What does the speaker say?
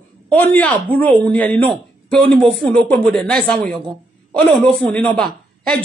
Ó ní àbúrò òun ní ẹni náà, pé ó ní mo fún un ló pé mo dẹ̀ náà sáwọn èèyàn gan. Ó lóun ló fún un ní nọ́mbà. Ẹ.